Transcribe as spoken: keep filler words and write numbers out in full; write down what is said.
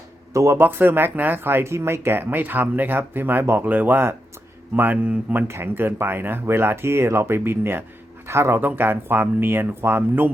ตัว Boxer Max นะ ใครที่ไม่แกะไม่ทำนะครับ พี่ไม้บอกเลยว่า มันมันแข็งเกินไปนะ เวลาที่เราไปบินเนี่ย ถ้าเราต้องการความเนียนความนุ่ม